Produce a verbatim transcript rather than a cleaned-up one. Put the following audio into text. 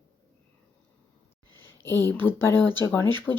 এই বুধবারে হচ্ছে গণেশ পুজো।